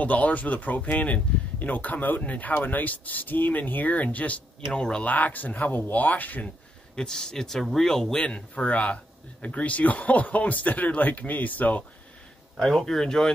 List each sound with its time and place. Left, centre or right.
0.0 s a man's voice: left
4.6 s speech: centre
5.0 s a man's voice: left
7.0 s a man's voice: centre; by 11.8 s left
12.5 s speech: centre